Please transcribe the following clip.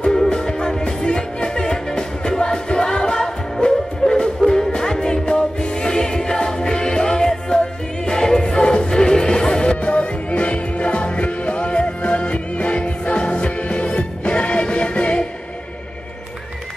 A nechci jedině ty, tu a tu a a někdo ví, kdo ví, něco říct, a někdo ví, kdo ví, něco říct, jinak jen ty.